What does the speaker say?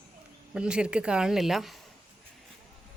ഇവിടെ ശരിക്കും കാണുന്നില്ല.